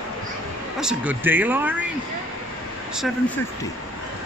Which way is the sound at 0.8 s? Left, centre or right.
Centre.